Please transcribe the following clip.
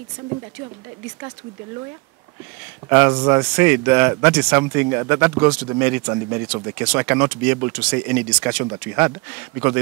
It's something that you have discussed with the lawyer? As I said, that is something that goes to the merits and demerits of the case. So I cannot be able to say any discussion that we had because